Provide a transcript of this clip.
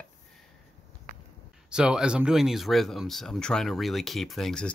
So as I'm doing these rhythms, I'm trying to really keep things as